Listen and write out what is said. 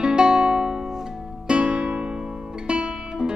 (no speech)